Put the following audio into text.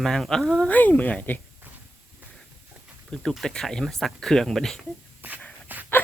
มัง โอ้ย เมื่อยเด้ เพิ่งลุกแต่ไข้มาซักเครื่องบัดนี้